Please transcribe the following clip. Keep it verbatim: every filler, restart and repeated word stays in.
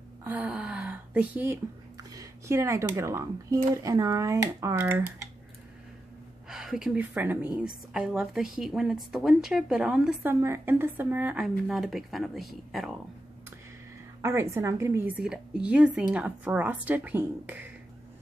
Uh, the heat, heat and I don't get along. Heat and I are, we can be frenemies. I love the heat when it's the winter, but on the summer, in the summer, I'm not a big fan of the heat at all. All right, so now I'm gonna be using, using a Frosted Pink.